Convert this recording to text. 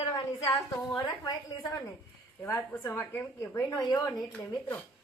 કરવાની છે. આજ તો હું હરખમાં એટલી છું ને કે વાત પૂછવામાં, કેમ કે બહેનો એવો ને એટલે મિત્રો.